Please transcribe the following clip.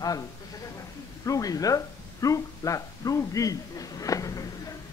An. Flugi, ne? Flugblatt. Flugi.